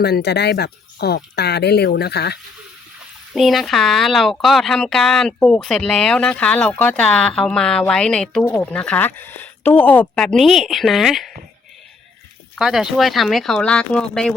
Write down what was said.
มันจะได้แบบออกตาได้เร็วนะคะ นี่นะคะเราก็ทำการปลูกเสร็จแล้วนะคะ เราก็จะเอามาไว้ในตู้อบนะคะ ตู้อบแบบนี้นะ ก็จะช่วยทำให้เขารากงอกได้